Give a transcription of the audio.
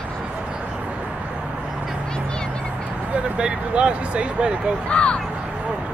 You got them baby blue eyes. He said he's ready to go.